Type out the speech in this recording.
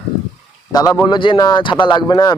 দাদা বললো যে না, ছাতা লাগবে না।